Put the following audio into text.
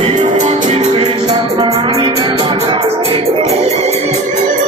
Hear what we say, Shashamane.